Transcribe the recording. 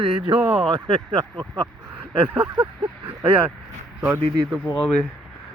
Video. Ayan. So, dito po kami.